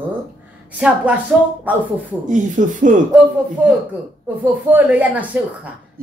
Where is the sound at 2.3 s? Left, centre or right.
Right.